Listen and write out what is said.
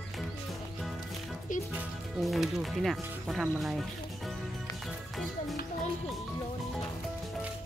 โอ้ยดูที่เนี่ยเขาทำอะไร ที่เป็นต้นหินลน